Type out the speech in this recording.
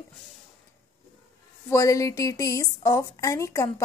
Volatilities of any compound.